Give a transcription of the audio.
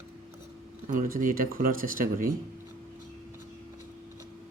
আমরা যদি এটা খোলার চেষ্টা করি।